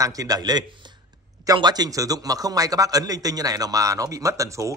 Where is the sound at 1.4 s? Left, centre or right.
Right.